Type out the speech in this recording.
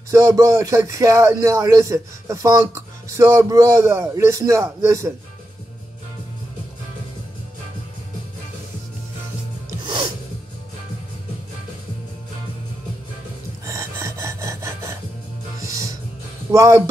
Soul Brother, check it out now. Listen, the Funk Soul Brother. Listen up, listen. Right.